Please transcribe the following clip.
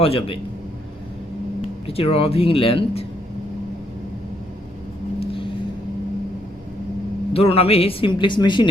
যাবে। এটা হচ্ছে রভিং লেন্থ। ধরুন আমি সিমপ্লেক্স মেশিনে।